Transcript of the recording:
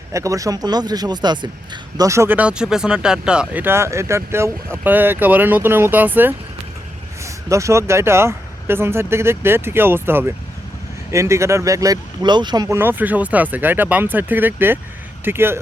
একেবারে সম্পূর্ণ ফ্রেশ অবস্থা আছে। দর্শক, এটা হচ্ছে পেছনের টায়ারটা, এটাতেও আপনার একেবারে নতুনের মতো আছে। দর্শক, গাড়িটা পেছন সাইড থেকে দেখতে ঠিকই অবস্থা হবে। ইন্ডিকেটার ব্যাকলাইটগুলোও সম্পূর্ণ ফ্রেশ অবস্থা আছে। গাড়িটা বাম সাইড থেকে দেখতে ঠিকই।